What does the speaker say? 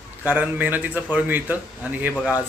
कारण मेहनतीचं फळ मिळतं. आणि हे बघा, आज.